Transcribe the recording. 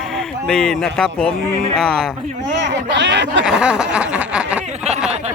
นี่นะครับผม